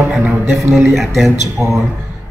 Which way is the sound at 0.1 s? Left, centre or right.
Centre.